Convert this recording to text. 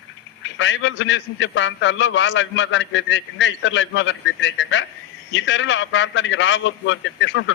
Tribals నివసించే ప్రాంతాల్లో వాళ్ళ అభిమతానికి వ్యతిరేకంగా, ఇతరుల అభిమతానికి వ్యతిరేకంగా ఇతరులు ఆ ప్రాంతానికి రావద్దు అని చెప్పేసి ఉంటుంది.